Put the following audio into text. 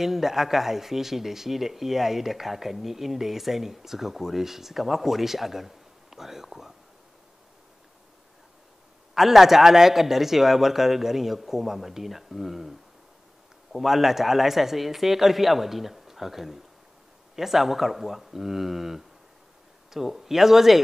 Inda aka haife shi da shi da iyaye da kakanni inda ya sani. Suka kore shi. Suka ma kore shi a garin. Ƙwarai kuwa. Allah ta'ala ya kaddari cewa ya bar garin ya koma Madina. Kuma Allah ta'ala ya sa sai ya ƙarfi a Madina. Haka ne. Ya samu karɓuwa. To ya zo zai.